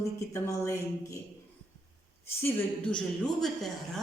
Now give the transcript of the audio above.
Великі та маленькі. Всі ви дуже любите грати.